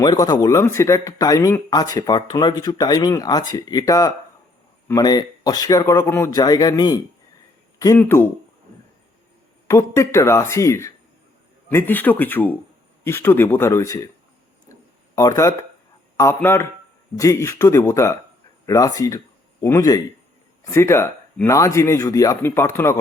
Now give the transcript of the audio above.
সময়ের কথা বললাম, সেটা একটা টাইমিং আছে, প্রার্থনার কিছু টাইমিং আছে, এটা মানে অস্বীকার করার কোনো জায়গা নেই। কিন্তু প্রত্যেকটা রাশির নির্দিষ্ট কিছু ইষ্ট দেবতা রয়েছে, অর্থাৎ আপনার যে ইষ্ট দেবতা রাশির অনুযায়ী সেটা না জেনে যদি আপনি প্রার্থনা